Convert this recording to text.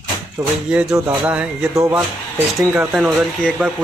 तो भाई ये जो दादा हैं ये दो बार टेस्टिंग करते हैं नोज़ल की, एक बार।